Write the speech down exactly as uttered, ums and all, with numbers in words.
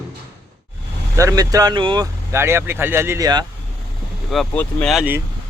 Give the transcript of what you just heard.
तर मित्रांनो, गाडी आपली खाली झालेली आहे. हे बघा, पोच मिळाली.